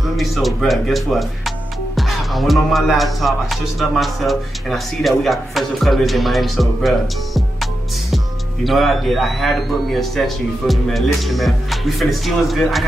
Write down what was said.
Feel me? So, bruh, guess what? I went on my laptop, I searched it up myself, and I see that we got professional colors in Miami. So, bruh, you know what I did? I had to book me a session, you feel me, man? Listen, man, we finna see what's good. I got